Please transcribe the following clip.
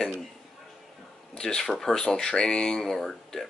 And just for personal training or